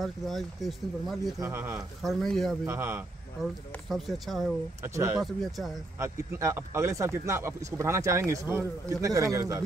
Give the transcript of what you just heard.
23 दिन पर मार दिए थे। हाँ। खर नहीं है अभी। हाँ। और सबसे अच्छा है वो। अच्छा है। से भी अच्छा है। इतना अगले साल कितना आप इसको बढ़ाना चाहेंगे? इसको कितना करेंगे अगले साल?